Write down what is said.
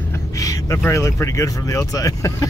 That probably looked pretty good from the outside.